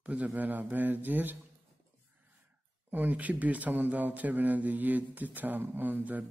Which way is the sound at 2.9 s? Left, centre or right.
Right.